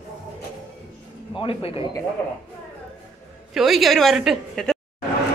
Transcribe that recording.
മോളിൽ പോയി കഴിക്കാം. ചോദിക്കാം, അവർ വരട്ടെ. എത്ര?